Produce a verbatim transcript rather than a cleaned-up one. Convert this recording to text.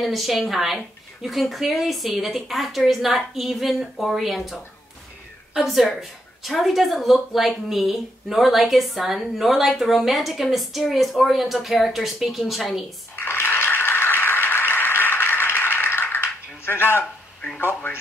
In the Shanghai, you can clearly see that the actor is not even Oriental. Observe, Charlie doesn't look like me, nor like his son, nor like the romantic and mysterious Oriental character speaking Chinese. 錢先生，並各位。